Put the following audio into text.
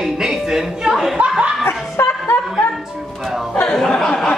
Nathan. Doing too well.